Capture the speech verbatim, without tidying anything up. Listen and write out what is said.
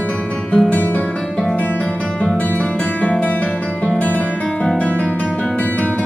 (no speech)